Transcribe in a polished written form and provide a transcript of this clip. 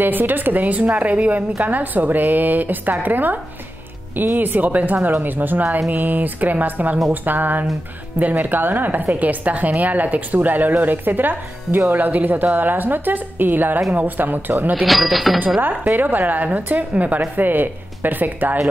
Deciros que tenéis una review en mi canal sobre esta crema y sigo pensando lo mismo, es una de mis cremas que más me gustan del Mercadona, me parece que está genial la textura, el olor, etcétera. Yo la utilizo todas las noches y la verdad que me gusta mucho. No tiene protección solar, pero para la noche me parece perfecta. El